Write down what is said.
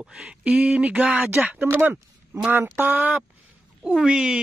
Ini gajah, teman-teman. Mantap. Wih.